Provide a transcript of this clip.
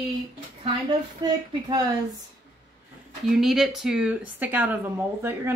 Kind of thick because you need it to stick out of the mold that you're going